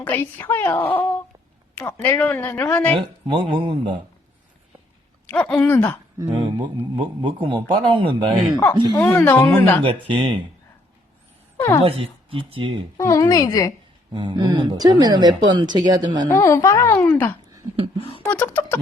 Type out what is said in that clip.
가 쉬어요. 어, 넬로 화내. 어? 먹는다. 어, 먹는다. 어, 먹고 뭐 빨아먹는다. 어, 먹는다, 먹는다. 먹는 같이. 맛이 있지. 어, 먹네, 이제. 응, 먹는다. 처음에는 몇 번 저기 하더만은. 어, 빨아먹는다. 어, 쪽쪽쪽.